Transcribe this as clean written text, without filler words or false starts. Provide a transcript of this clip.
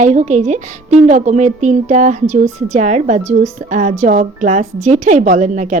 যাই হোক, এই যে তিন রকমের তিনটা জুস জার বা juice jug, glass যেটাই বলেন না কেন।